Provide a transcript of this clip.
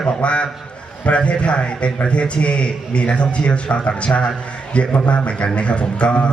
บอกว่าประเทศไทยเป็นประเทศที่มีนักท่องเที่ยวชาวต่างชาติเยอะมากๆเหมือนกันนะครับผมก็